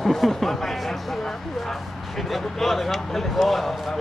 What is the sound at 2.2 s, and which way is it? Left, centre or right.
Speech, centre.